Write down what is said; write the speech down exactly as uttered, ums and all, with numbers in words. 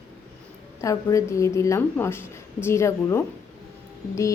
তারপরে দিয়ে দিলাম মশ জিরা গুঁড়ো। দিয়ে।